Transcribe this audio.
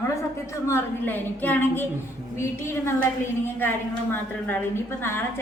നമ്മള് സത്യത്തൊന്നും അറിഞ്ഞില്ല. എനിക്കാണെങ്കിൽ വീട്ടിൽ ഇരുന്നുള്ള ക്ലീനിങ്ങും കാര്യങ്ങളും മാത്രമേ ഉണ്ടാവുള്ളൂ. ഇനിയിപ്പോ നാളെ.